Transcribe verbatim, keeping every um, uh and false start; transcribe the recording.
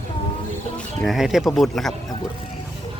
ให้เทพบุตรนะครับเทพบุตร